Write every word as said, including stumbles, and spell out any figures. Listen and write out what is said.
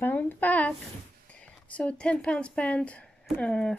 Pound back. So ten pounds spent, uh,